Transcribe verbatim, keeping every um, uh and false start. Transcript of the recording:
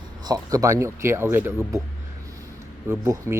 Hak kebanyakan orang dok rebuh. Rebuh.